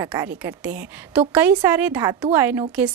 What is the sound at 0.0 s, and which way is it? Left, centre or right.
A woman's voice, centre.